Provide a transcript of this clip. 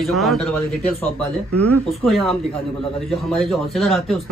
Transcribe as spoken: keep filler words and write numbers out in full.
जो काउंटर वाले, retail shop वाले, हम्म। उसको यहाँ हम दिखाने को लगा, जो हमारे जो होलसेलर आते हैं।